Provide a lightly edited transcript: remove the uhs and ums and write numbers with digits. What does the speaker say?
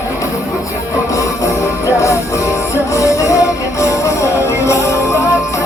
จะพูดได้ใจเหลือเกินรักเธอ